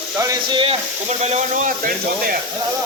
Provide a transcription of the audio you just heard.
380, કુમારભાઈ લેવાનું, 376.